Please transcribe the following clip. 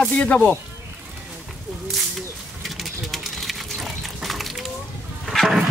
দিয়ে দেবো।